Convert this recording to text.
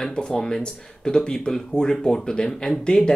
and performance to the people who report to them, and they